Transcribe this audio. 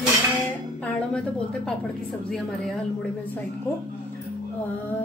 है पहाड़ों में तो बोलते हैं पापड़ की सब्जी हमारे यहाँ अल्मोड़े में साइड को।